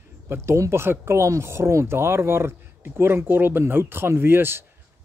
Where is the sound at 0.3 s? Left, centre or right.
Right.